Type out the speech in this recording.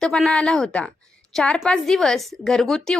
अशक्तपणा आला होता. 4-5 दिवस घरगुती.